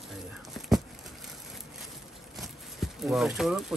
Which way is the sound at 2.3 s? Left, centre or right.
Centre.